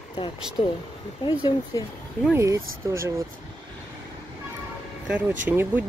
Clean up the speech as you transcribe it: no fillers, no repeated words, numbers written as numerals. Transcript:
Так, что? Пойдемте. Ну и эти тоже вот. Короче, не будь.